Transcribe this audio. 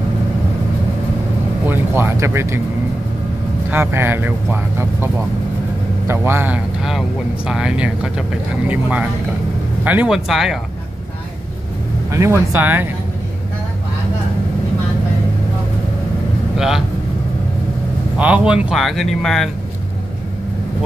วนขวาจะไปถึง ท่าแพเร็วกว่าครับเขาบอก แต่ว่าถ้าวนซ้ายเนี่ยก็จะไปทางนิมมานก่อน อันนี้วนซ้ายเหรอ อันนี้วนซ้าย เหรอ อ๋อวนขวาคือนิมมาน